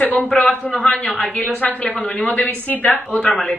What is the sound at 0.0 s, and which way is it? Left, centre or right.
A man's voice, left.